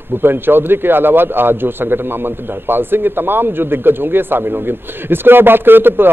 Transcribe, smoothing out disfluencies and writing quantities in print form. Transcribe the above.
भूपेंद्र चौधरी के अलावा जो संगठन महामंत्री धरपाल सिंह, ये तमाम जो दिग्गज होंगे शामिल होंगे। इसके अलावा बात करें तो